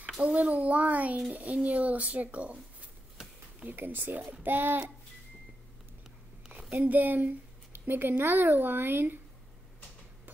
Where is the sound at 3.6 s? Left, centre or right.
Right.